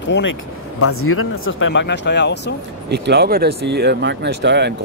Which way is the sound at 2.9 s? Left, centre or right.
Right.